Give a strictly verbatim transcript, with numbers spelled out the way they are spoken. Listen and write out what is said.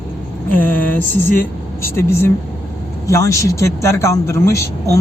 E, sizi işte bizim yan şirketler kandırmış.